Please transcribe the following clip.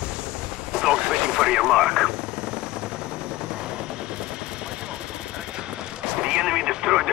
Dogs waiting for your mark. The enemy destroyed the